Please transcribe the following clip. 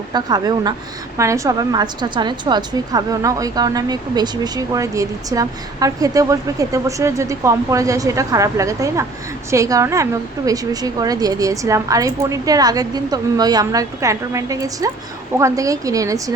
খাবেও না, মানে সবাই মাছ টাছ আনে, ছোঁয়াছুঁয়ি খাবেও না, ওই কারণে আমি একটু বেশি বেশি করে দিয়ে দিচ্ছিলাম। আর খেতে বসবে, খেতে বসে যদি কম পড়ে যায় সেটা খারাপ লাগে, তাই না? সেই কারণে আমি একটু বেশি বেশি করে দিয়ে দিয়েছিলাম। আর এই পনিরটার আগের দিন তো ওই আমরা একটু ক্যান্টনমেন্টে গেছিলাম, ওখান থেকেই কিনে এনেছিলাম।